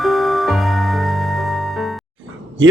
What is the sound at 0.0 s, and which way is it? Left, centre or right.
Music, centre.